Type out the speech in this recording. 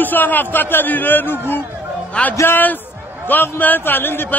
Have started in Enugu against government and independent.